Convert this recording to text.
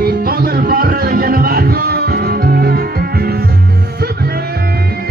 Y todo el barrio de Llano Abajo.